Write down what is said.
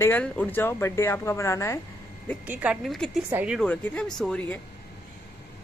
Girl उठ जाओ, birthday आपका मनाना है। देख केक काटने में कितनी एक्साइटेड हो रखी थी, अभी सो रही है।